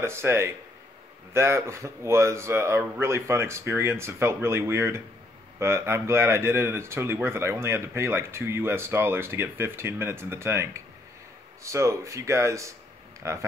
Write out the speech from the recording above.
Gotta say, that was a really fun experience. It felt really weird, but I'm glad I did it, and it's totally worth it. I only had to pay like $2 US to get 15 minutes in the tank. So if you guys found